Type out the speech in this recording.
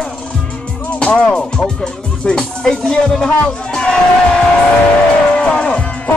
Oh, okay. Let me see. ATL in the house.